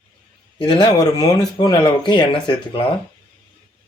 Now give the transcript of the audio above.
இதில் ஒரு 3 ஸ்பூன் அளவுக்கு எண்ணெய் சேர்த்துக்கலாம்.